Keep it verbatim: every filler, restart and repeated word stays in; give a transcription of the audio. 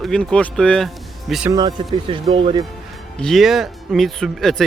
Він коштує вісімнадцять тисяч доларів. Є Mitsubishi, цей.